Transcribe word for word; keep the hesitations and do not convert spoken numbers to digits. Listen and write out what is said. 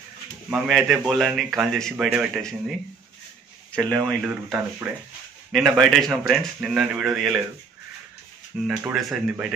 Mummy అయితే బోళ్ళన్ని call చేసి బయట పెట్టేసింది. చెల్లెమో ఇల్లు తిరుగుతాను ఇప్పుడే. నిన్న బయట వేసినాం ఫ్రెండ్స్, నిన్న వీడియో తీయలేదు. నిన్న టూ డేస్ అయింది బయట.